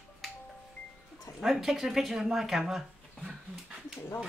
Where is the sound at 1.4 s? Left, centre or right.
Centre.